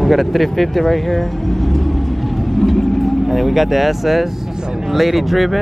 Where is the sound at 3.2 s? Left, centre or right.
Centre.